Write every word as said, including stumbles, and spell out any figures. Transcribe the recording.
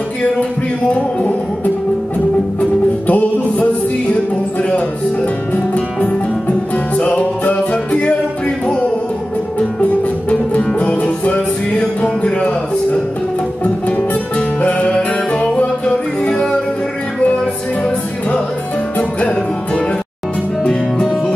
Que era um primor, todo fazia com graça. Saltava que era um primor, todo fazia com graça. Era bom a torear, derribar sem vacilar, não quero pôr.